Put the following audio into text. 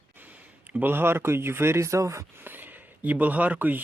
Болгаркою вирізав і болгаркою.